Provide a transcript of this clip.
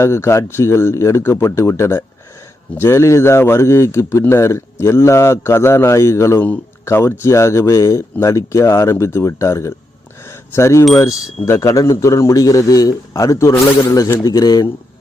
காட்சிகள் எடுக்கப்பட்டு விட்டன. ஜெயலலிதா வருகைக்கு பின்னர் எல்லா கதாநாயகிகளும் கவர்ச்சியாகவே நடிக்க ஆரம்பித்து விட்டார்கள். சரி வர்ஸ், இந்த கடன் இத்துடன் முடிகிறது. அடுத்து ஒரு நல்ல கடலை சந்திக்கிறேன்.